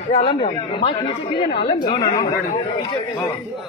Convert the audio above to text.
आलम भैया, माइक नीचे कीजिए ना आलम। No.